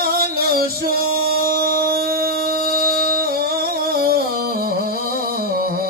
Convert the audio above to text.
কলস।